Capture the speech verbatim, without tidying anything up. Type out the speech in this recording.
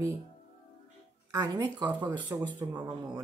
Anima e corpo verso questo nuovo amore.